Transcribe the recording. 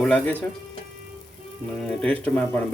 લાગે છે અને ટેસ્ટમાં પણ.